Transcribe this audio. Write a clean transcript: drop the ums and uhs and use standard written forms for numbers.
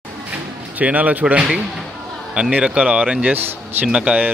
చైనాలో చూడండి అన్ని రకాల ఆరెంజెస్, చిన్న కాయలు.